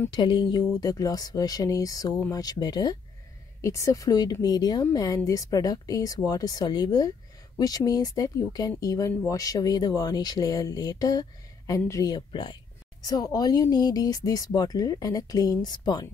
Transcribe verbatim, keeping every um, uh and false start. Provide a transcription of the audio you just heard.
I'm telling you, the gloss version is so much better. It's a fluid medium and this product is water soluble, which means that you can even wash away the varnish layer later and reapply. So all you need is this bottle and a clean sponge.